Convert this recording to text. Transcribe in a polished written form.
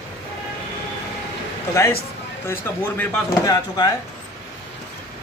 तो गाइस, तो इसका बोर मेरे पास होके आ चुका है।